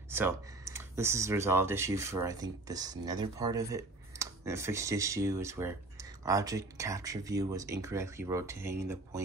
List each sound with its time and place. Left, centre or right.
0.1 s speech: centre